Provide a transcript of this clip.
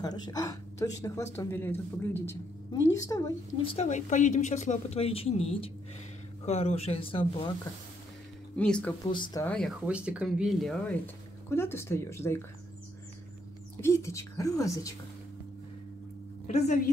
Хороший. А, точно хвостом виляет, вы поглядите. Не вставай, не вставай. Поедем сейчас лапы твои чинить. Хорошая собака. Миска пустая, хвостиком виляет. Куда ты встаешь, зайка? Виточка, розочка. Розовитка.